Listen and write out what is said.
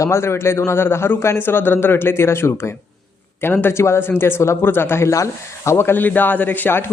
कमाल दर भेटले 2010 रुपये आणि सर्वात दर भेटले 1300 रुपये. त्यानंतरची बाजार समिती आहे सोलापूर, जात आहे लाल. आवक आलेली 10,108.